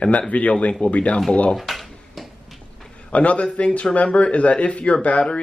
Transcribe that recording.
And that video link will be down below. Another thing to remember is that if your battery